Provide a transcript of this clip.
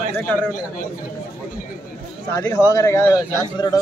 सादिक हवा करेगा.